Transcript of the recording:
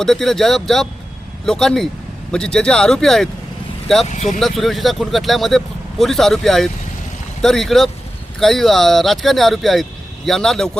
पद्धतीने ज्या ज्या लोकांनी म्हणजे जे जे आरोपी आहेत त्या सोमनाथ सूर्यवंशीच्या खून खटल्यामध्ये पोलीस आरोपी आहेत, तर इकडं काही राजकारणी आरोपी आहेत, यांना लवकर.